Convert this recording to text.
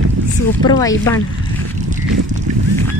Super വൈബാണ്.